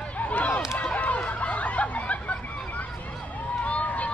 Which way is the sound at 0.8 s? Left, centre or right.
Left.